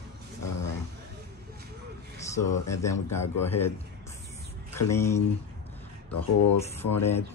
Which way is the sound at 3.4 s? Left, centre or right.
Centre.